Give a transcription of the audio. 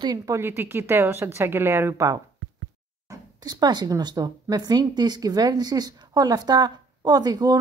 Την πολιτική τέος αντισαγγελέα Αρείου Πάγου. Της πάση γνωστό. Με ευθύνη της κυβέρνησης όλα αυτά οδηγούν.